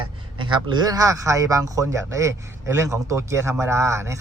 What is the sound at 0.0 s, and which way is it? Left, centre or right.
Speech, centre.